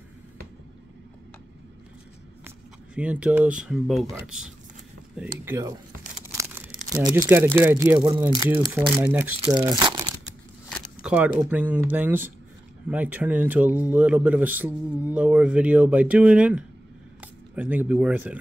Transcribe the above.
Vientos and Bogaerts. There you go. Now I just got a good idea of what I'm going to do for my next card opening things. I might turn it into a little bit of a slower video by doing it, but I think it'll be worth it.